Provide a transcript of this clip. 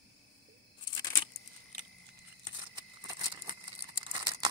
(no speech)